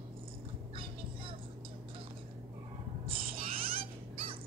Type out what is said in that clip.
I'm in love with your brother. Chad? No.